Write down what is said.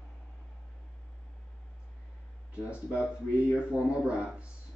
Just about 3 or 4 more breaths.